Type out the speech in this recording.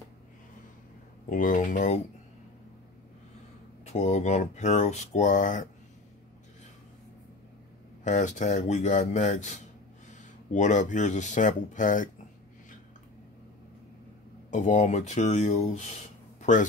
A little note. 12 Gun Apparel Squad. Hashtag we got next. What up? Here's a sample pack of all materials present.